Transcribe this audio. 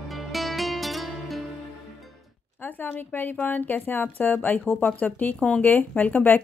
अस्सलाम वालेकुम एवरीवन, कैसे हैं आप सब? I hope आप सब ठीक होंगे। Welcome back.